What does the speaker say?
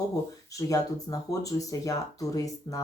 Того, що я тут знаходжуся, я турист на.